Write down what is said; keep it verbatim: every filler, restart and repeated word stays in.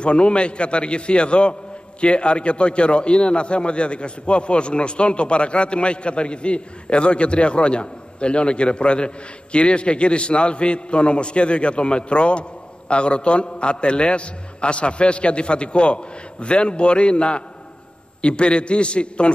Συμφωνούμε, έχει καταργηθεί εδώ και αρκετό καιρό. Είναι ένα θέμα διαδικαστικό, αφού ως γνωστόν το παρακράτημα έχει καταργηθεί εδώ και τρία χρόνια. Τελειώνω, κύριε Πρόεδρε. Κυρίες και κύριοι συνάδελφοι, το νομοσχέδιο για το Μητρώο Αγροτών ατελές, ασαφές και αντιφατικό. Δεν μπορεί να υπηρετήσει τον